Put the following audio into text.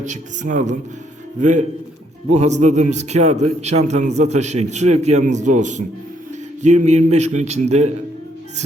Çıktısını alın ve bu hazırladığımız kağıdı çantanızda taşıyın. Sürekli yanınızda olsun. 20-25 gün içinde.